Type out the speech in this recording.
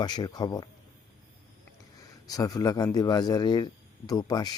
পাশের খবর। সয়ফুল্লাহকান্দি বাজারের দুপাশে।